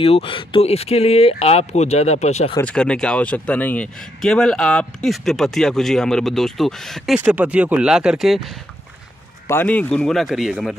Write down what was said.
हो, तो इसके लिए आपको ज़्यादा पैसा खर्च करने की आवश्यकता नहीं है। केवल आप इस तेपतिया को, जी हाँ मेरे दोस्तों, इस तेपतिया को ला करके पानी गुनगुना करिएगा मेरे।